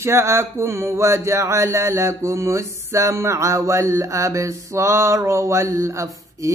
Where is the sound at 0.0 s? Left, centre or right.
Right.